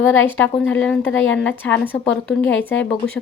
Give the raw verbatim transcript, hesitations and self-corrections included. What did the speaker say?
Rice टाकून झाल्यानंतर यांना छान असं परतून घ्यायचं आहे. बघू शकता.